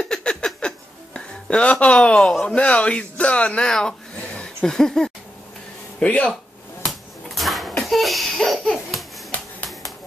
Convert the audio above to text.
Oh, no, he's done now. Here we go.